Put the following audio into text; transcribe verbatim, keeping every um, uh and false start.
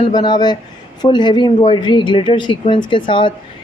बना हुआ है, full heavy embroidery glitter sequence के साथ।